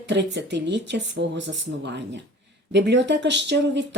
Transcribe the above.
30-ліття свого заснування. Бібліотека щиро вітає.